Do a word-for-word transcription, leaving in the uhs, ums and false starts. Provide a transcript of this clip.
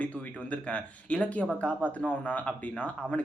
தூவிட்டு வந்திருக்கேன். இலக்கியாவை காப்பாற்றணும் அவனா அப்படின்னா அவனுக்கு.